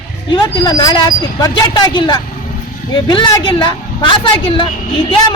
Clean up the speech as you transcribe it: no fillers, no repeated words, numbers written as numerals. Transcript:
ಇವತ್ತಿಲ್ಲ ನಾಳೆ ಆಗ್ತೀವಿ. ಬಡ್ಜೆಟ್ ಆಗಿಲ್ಲ, ಬಿಲ್ ಆಗಿಲ್ಲ, ಪಾಸ್ ಆಗಿಲ್ಲ. ಇದೇ.